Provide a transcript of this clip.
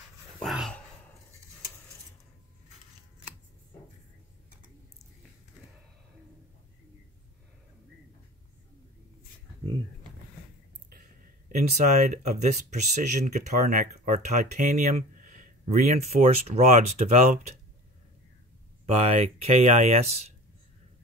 Wow. Inside of this precision guitar neck are titanium reinforced rods developed by KIS.